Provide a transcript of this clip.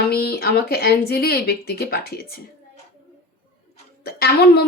আমাকে অ্যাঞ্জেলই এই ব্যক্তিকে পাঠিয়েছে। তো এমন।